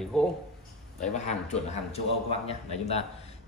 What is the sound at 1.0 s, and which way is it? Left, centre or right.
A man's voice, left.